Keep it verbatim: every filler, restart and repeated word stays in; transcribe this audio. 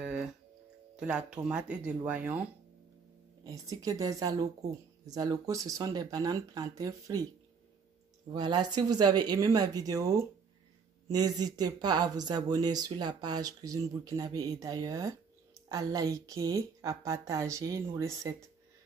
De la tomate et de l'oignon, ainsi que des alocos. Les alocos, ce sont des bananes plantains frites. Voilà, si vous avez aimé ma vidéo, n'hésitez pas à vous abonner sur la page Cuisine Burkinabé et d'ailleurs, à liker, à partager nos recettes.